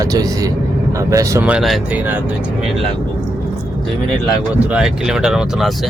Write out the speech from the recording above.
হইছি, আর বেশ সময় নাই, থেকে আর 2-3 মিনিট লাগবো, 2 মিনিট লাগবো, তোরা 1 কিলোমিটার মতন আছে।